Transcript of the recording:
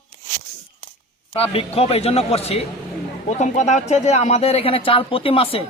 আমরা বিক্ষোভ এই জন্য করছি। প্রথম কথা হচ্ছে যে আমাদের এখানে চাল প্রতি মাসে।